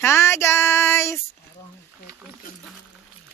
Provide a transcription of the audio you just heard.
Hi guys!